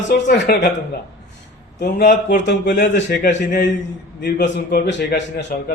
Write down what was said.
চর্চা করো তোমরা। তোমরা প্রথম কইলে যে শেখ হাসিনাই নির্বাচন করবে, শেখ হাসিনা সরকার।